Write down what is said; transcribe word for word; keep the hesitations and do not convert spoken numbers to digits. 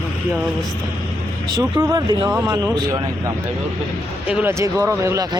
কি অবস্থা শুক্রবার দিন মানুষ। অনেক দাম খাইবে। এগুলা যে গরম, এগুলা খাই।